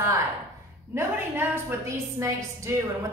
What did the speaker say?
Nobody knows what these snakes do and what